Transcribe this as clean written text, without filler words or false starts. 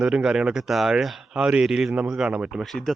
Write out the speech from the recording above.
കാര്യങ്ങളൊക്കെ താഴെ ആ ഒരു ഏരിയയിൽ നമുക്ക് കാണാൻ പറ്റും. പക്ഷേ ഇത്